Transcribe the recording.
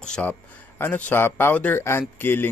Shop. Ano siya? Powder ant killing.